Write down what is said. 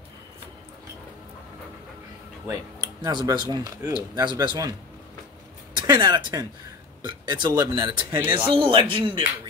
Wait. That's the best one. Ooh. That's the best one. 10 out of 10. It's 11 out of 10. It's legendary.